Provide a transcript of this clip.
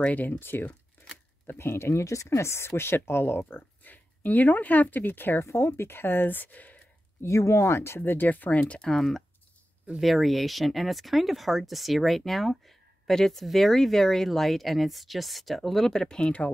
Right into the paint, and you're just going to swish it all over. And you don't have to be careful because you want the different variation, and it's kind of hard to see right now, but it's very, very light, and it's just a little bit of paint all